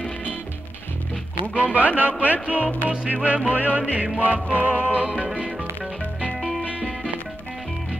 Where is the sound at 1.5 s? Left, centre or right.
Right.